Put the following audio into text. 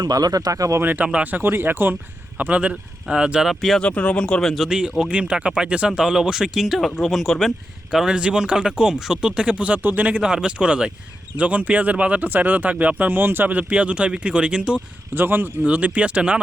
ভালো একটা টাকা পাবেন, এটা আমরা আশা করি। এখন আপনাদের যারা পেঁয়াজ আপনি রোপণ করবেন, যদি অগ্রিম টাকা পাইতে চান তাহলে অবশ্যই কিংটা রোপণ করবেন, কারণ এর জীবনকালটা কম, 70 থেকে 75 দিনে কিন্তু হারভেস্ট করা যায়। যখন পেঁয়াজের বাজারটা 4000 থাকবে, আপনার মন চাবে যে পেঁয়াজ উঠায় বিক্রি করি, কিন্তু যখন যদি পেঁয়াজটা না